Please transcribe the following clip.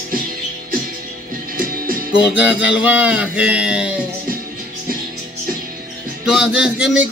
Cosa salvaje. Tú haces que mi